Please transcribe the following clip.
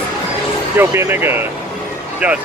右边那个比较。